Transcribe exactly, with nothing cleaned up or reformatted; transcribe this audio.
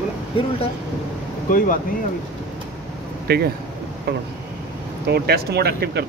फिर उल्टा, कोई बात नहीं अभी। ठीक है, पकड़ो। तो test mode active कर।